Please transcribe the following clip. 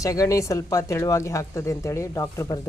ಸಗಣಿ ಸ್ವಲ್ಪ ತೆಳುವಾಗಿ ಹಾಕ್ತದೆ ಅಂತೇಳಿ ಡಾಕ್ಟ್ರ್ ಬರೆದು.